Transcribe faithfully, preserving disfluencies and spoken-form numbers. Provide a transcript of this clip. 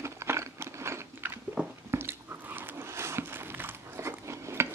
(no speech)